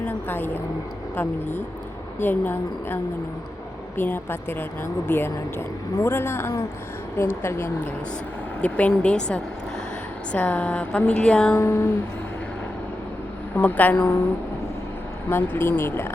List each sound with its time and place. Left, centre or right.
0.0 s a woman's voice: left
8.6 s speech: centre
11.5 s speech: left
13.6 s a woman's voice: left
15.3 s speech: left